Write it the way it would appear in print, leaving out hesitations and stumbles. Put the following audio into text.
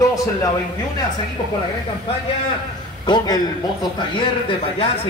La 21, seguimos con la gran campaña con el mototaller de Bayas.